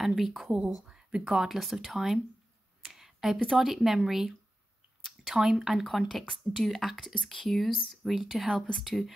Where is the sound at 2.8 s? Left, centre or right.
Centre.